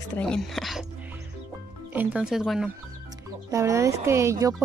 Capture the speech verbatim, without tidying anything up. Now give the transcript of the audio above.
Extrañen. Entonces, bueno, la verdad es que yo